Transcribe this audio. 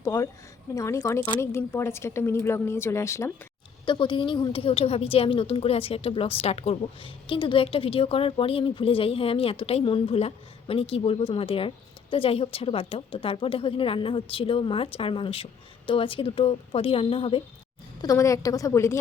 পর, মানে অনেক অনেক অনেক দিন পর আজকে একটা মিনি ব্লগ নিয়ে চলে আসলাম। তো প্রতিদিনই ঘুম থেকে উঠে ভাবি যে আমি নতুন করে আজকে একটা ব্লগ স্টার্ট করব, কিন্তু দু একটা ভিডিও করার পরই আমি ভুলে যাই। হ্যাঁ, আমি এতটাই মন ভোলা, মানে কি বলবো তোমাদের আর। তো যাই হোক, ছাড়ো, বাদ দাও। তো তারপর দেখো এখানে রান্না হচ্ছিল মাছ আর মাংস। তো আজকে দুটো পদই রান্না হবে। তো তোমাদের একটা কথা বলে দিই।